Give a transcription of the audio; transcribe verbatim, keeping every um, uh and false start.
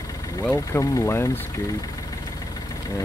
Welcome Landscape.